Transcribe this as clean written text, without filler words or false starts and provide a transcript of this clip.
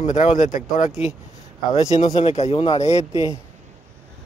Me traigo el detector aquí. A ver si no se le cayó un arete.